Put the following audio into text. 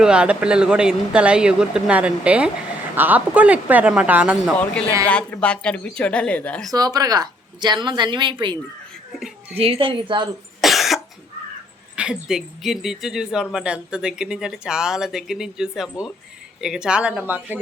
ఆడపిల్లలు కూడా ఇంతలా ఎగురుతున్నారంటే ఆపుకోలేకపోయారన్నమాట ఆనందం. పవన్ కళ్యాణ్ రాత్రి బాగా కనిపించాడా లేదా? సూపర్గా జన్మ ధన్యమైపోయింది, జీవితానికి చాలు. దగ్గర నుంచి చూసాం అనమాట. ఎంత దగ్గర నుంచి అంటే చాలా దగ్గర నుంచి చూసాము. ఇక చాలా మా అక్క.